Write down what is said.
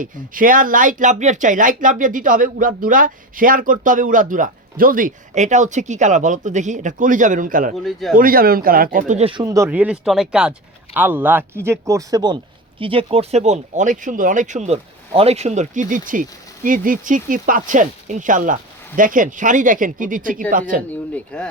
Share, like, love react চাই। Like, love react দিতে হবে উড়া দুরা, শেয়ার করতে হবে উড়া দুরা, জলদি। এটা হচ্ছে কি কালার বলো তো দেখি? এটা কলিজা মেরুন কালার। কলিজা মেরুন কালার। কত যে সুন্দর রিয়েলিস্ট অনেক কাজ। আল্লাহ, কি যে করছে বোন, কি যে করছে বোন, অনেক সুন্দর, অনেক সুন্দর, অনেক সুন্দর। কি দিচ্ছি, কি দিচ্ছি, কি পাচ্ছেন ইনশাল্লাহ। দেখেন শাড়ি দেখেন, কি দিচ্ছি, কি পাচ্ছেন। ইউনিক, হ্যাঁ।